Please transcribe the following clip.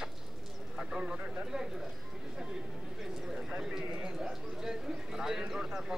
Control noted sir. SIP Rajendra sir.